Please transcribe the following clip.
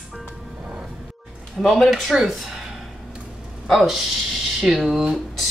A moment of truth. Oh shoot.